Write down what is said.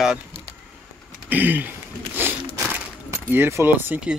E ele falou assim que